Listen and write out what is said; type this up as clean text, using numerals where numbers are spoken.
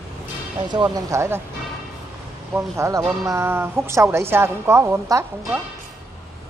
Đây số bơm nhân thể đây. Bơm thể là bơm hút sâu đẩy xa cũng có, bơm tát cũng có.